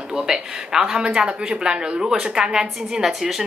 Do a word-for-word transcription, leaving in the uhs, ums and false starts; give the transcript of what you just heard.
多倍。然后他们家的 Beauty Blender 如果是干干净净的，其实是。